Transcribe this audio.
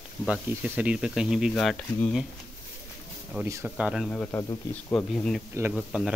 बाकी इसके शरीर पे कहीं भी गांठ नहीं है। और इसका कारण मैं बता दूं कि इसको अभी हमने लगभग 15